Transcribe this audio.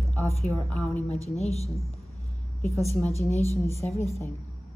Of your own imagination, because imagination is everything.